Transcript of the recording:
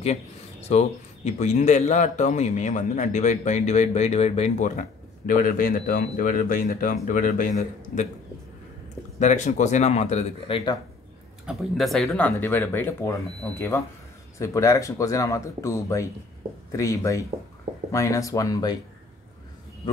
Okay, so இப்போ இந்த எல்லா டேர்மையுமே வந்து நான் divide by, divide by, divide பைன்னு போடுறேன். டிவைடட் பை இந்த term, divided by இந்த term, divided by இந்த டைரக்ஷன் கொசைனாக மாற்றுறதுக்கு, ரைட்டா? அப்போ இந்த சைடும் நான் அந்த டிவைடட் பையில் போடணும், ஓகேவா? ஸோ இப்போ டைரக்ஷன் கொசைனாக மாற்ற 2 by 3 by minus 1 by.